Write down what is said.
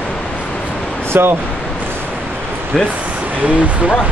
So this is the rock.